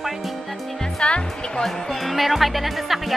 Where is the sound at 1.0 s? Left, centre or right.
Left.